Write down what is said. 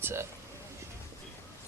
Set.